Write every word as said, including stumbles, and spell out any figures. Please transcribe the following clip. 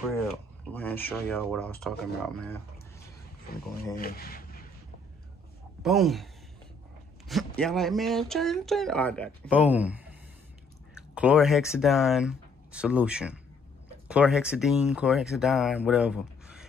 Real. Go ahead and show y'all what I was talking about, man. I'm gonna go ahead. Boom. Y'all like, man, turn, turn. Oh, I got you. Boom. Chlorhexidine solution. Chlorhexidine, chlorhexidine, whatever.